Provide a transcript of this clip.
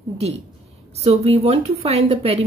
D. So we want to find the perimeter.